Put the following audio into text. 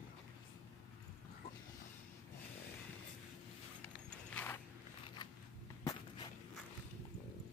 (no speech)